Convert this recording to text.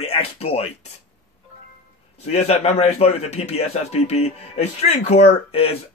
Exploit. So yes, that memory exploit with the PPSSPP. Extreme Core is